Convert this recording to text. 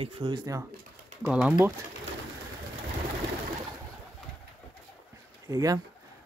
Főzni a galambot. Igen.